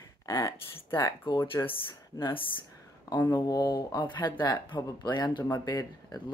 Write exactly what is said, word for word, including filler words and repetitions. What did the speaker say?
At that gorgeousness on the wall. I've had that probably under my bed at